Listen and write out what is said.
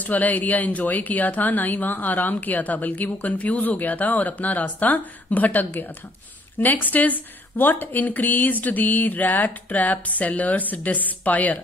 वाला area enjoy किया था, ना ही वहां आराम किया था, बल्कि वो कंफ्यूज हो गया था और अपना रास्ता भटक गया था। Next is what increased the rat trap sellers despair.